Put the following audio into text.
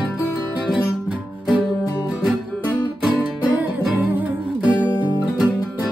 Better than this.